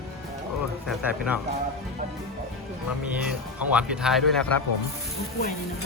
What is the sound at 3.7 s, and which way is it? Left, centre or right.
Speech, centre.